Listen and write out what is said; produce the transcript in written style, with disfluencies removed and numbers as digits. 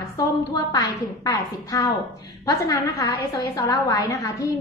ส้มทั่วไปถึง 80 เท่า เพราะฉะนั้นนะคะ SOS Aura White นะคะที่